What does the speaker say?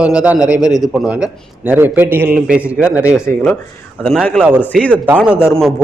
தான் நிறைய பேர் இது பண்ணுவாங்க. நிறைய பேட்டிகளிலும் பேசியிருக்கிறார், நிறைய விஷயங்களும். அதனால் அவர் செய்த தான தர்ம.